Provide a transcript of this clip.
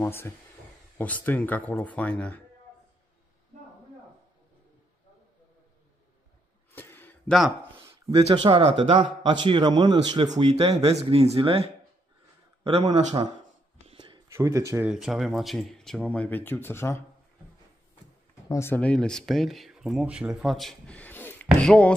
Frumoase. O stâncă acolo faină. Da, deci așa arată, da? Acii rămân șlefuite, vezi grinzile? Rămân așa. Și uite ce avem aici, ceva mai vechiuț așa. Asta le speli frumos și le faci jos.